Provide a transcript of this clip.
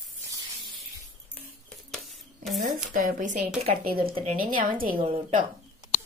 ഒന്ന് square piece ആയിട്ട് cut ചെയ്ത് കൊടുത്തിട്ടുണ്ട്. ഇനി അവൻ ചെയ്തോളൂ കേട്ടോ.